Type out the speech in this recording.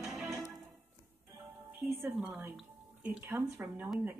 Peace of mind. It comes from knowing that.